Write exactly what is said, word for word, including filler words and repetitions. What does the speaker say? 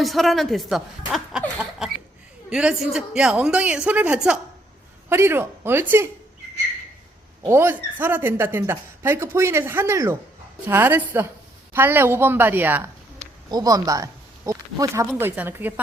설아는 됐어. 유라 진짜, 야, 엉덩이 손을 받쳐. 허리로. 옳지. 오, 설아 된다, 된다. 발끝 포인에서 하늘로. 잘했어. 발레 오 번 발이야. 오 번 발. 오, 그거 잡은 거 있잖아. 그게.